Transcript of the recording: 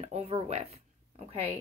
Over with, okay?